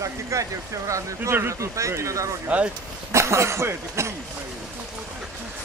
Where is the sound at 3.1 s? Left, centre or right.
Right.